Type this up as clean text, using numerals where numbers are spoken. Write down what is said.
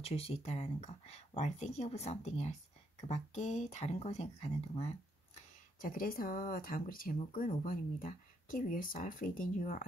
줄 수 있다라는 거. While thinking of something else. 그 밖에 다른 거 생각하는 동안. 자, 그래서 다음 글의 제목은 5번입니다. Keep yourself within your